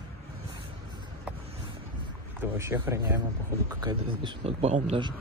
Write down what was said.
Это вообще охраняемая, походу, какая-то здесь шлагбаум даже.